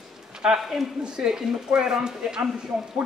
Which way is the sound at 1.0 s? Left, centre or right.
Centre.